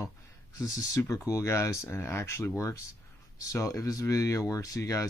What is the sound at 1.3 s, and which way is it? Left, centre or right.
Speech, left.